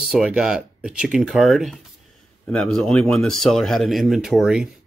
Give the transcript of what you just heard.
So I got a chicken card, and that was the only one this seller had in inventory.